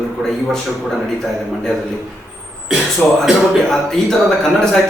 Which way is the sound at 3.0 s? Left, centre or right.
Left.